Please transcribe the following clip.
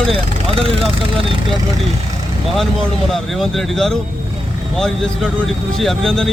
ఆదర్శ రాష్ట్రంగా నిలుపుతున్నటువంటి మహానుభావుడు మన రేవంత్ రెడ్డి గారు. వారు చేస్తున్నటువంటి కృషి అభినందనీయం.